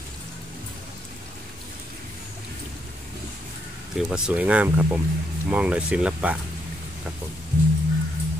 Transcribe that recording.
ถือว่าสวยงามครับผม มองโดยศิลปะ ครับผม